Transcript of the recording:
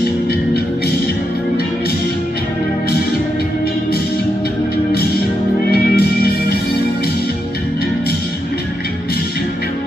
(no speech)